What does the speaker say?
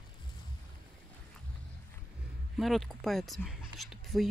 Народ купается, чтобы в